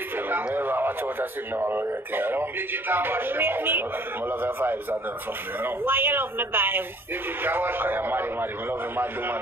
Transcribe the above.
Never watch out a sitting down over here, you know? You rate me? I love your vibes and them something, you know? Why you love my vibes? Cause you're married, married. I love your mad woman.